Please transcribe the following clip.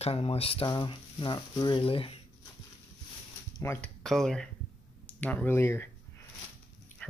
Kind of my style. Not really. I like the color. Not really her.